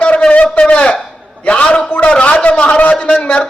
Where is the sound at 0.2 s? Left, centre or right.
Left.